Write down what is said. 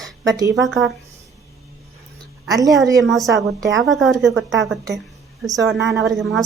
But ಇವಾಗ ಅಲ್ಲೇ ಅವರಿಗೆ ಮೋಸ ಆಗುತ್ತೆ, ಆವಾಗ ಅವರಿಗೆ ಗೊತ್ತಾಗುತ್ತೆ. ಸೊ ನಾನು ಅವರಿಗೆ ಮೋಸ.